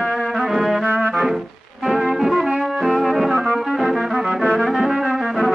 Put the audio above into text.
(no speech)